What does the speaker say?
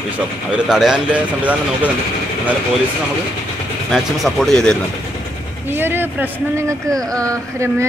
ഈ ഷോപ്പ്. അവർ തടയാനുള്ള സംവിധാനം നോക്കുന്നുണ്ട്. എന്നാലും പോലീസ് നമുക്ക് മാക്സിമം സപ്പോർട്ട് ചെയ്തു തരുന്നുണ്ട്. ഈ ഒരു പ്രശ്നം നിങ്ങൾക്ക് രമ്യ.